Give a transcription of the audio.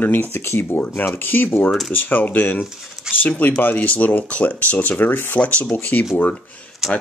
Underneath the keyboard. Now the keyboard is held in simply by these little clips, so it's a very flexible keyboard. I